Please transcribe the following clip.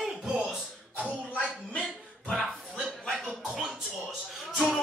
Boss, cool like mint, but I flip like a coin toss. Judo.